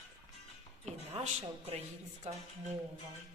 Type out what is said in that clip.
І наша українська мова.